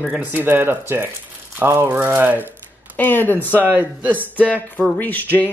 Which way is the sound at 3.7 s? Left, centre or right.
Right.